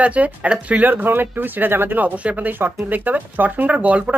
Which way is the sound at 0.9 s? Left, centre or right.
Right.